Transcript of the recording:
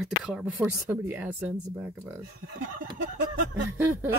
The car before somebody ass ends the back of us.